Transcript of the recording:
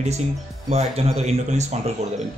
Medicine বা একজন হয়তো এন্ডোক্রিনোলজিস্ট কন্ট্রোল করে দেবেন।